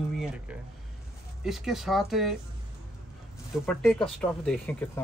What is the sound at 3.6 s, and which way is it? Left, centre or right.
Speech, centre.